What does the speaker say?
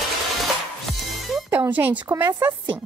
Então, gente, começa assim.